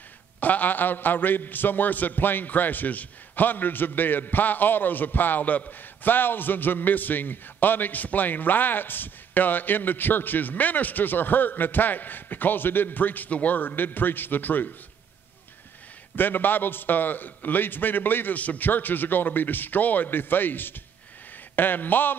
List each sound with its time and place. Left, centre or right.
0.4 s a man's voice: left
16.2 s a man's voice: left